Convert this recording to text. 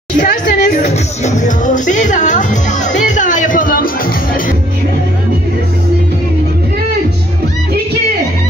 İsterseniz bir daha yapalım. 3, 2.